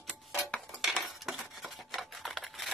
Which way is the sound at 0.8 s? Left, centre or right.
Centre.